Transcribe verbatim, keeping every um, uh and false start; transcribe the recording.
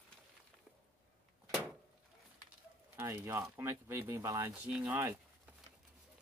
Aí, ó, como é que veio bem embaladinho, olha.